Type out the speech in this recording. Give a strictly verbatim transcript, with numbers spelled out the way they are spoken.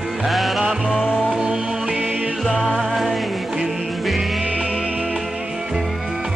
And I'm lonely as I can be.